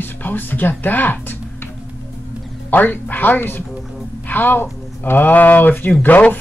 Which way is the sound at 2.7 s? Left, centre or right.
Left.